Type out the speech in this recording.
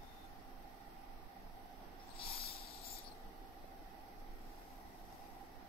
(no speech)